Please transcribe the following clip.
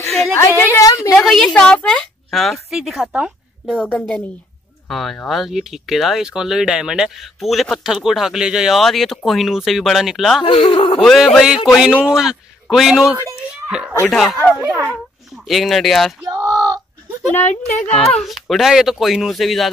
देखो ये साफ है। हाँ। इससे दिखाता हूँ, देखो गंदा नहीं है। हाँ यार ये ठीक है, इसका मतलब ये डायमंड है। पूरे पत्थर को उठा के ले जाओ यार, ये तो कोहिनूर से भी बड़ा निकला। ओए भाई कोहिनूर, कोहिनूर उठा एक मिनट यार। हाँ, उठा, ये तो कोहिनूर से भी ज्यादा।